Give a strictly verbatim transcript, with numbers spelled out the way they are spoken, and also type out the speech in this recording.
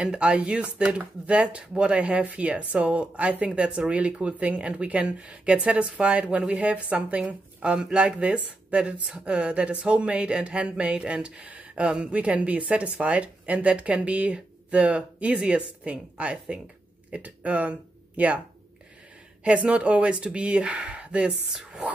And I used that, that what I have here. So I think that's a really cool thing, and we can get satisfied when we have something um, like this, that it's uh, that is homemade and handmade, and um, we can be satisfied, and that can be the easiest thing, I think. It um, yeah, has not always to be this.